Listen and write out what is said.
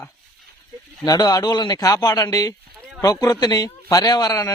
అడవులని కాపాడండి, ప్రకృతిని, పర్యావరణాన్ని.